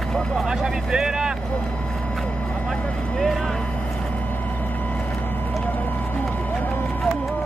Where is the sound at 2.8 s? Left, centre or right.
Centre.